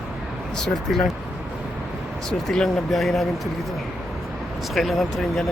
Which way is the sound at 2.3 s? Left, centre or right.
Centre.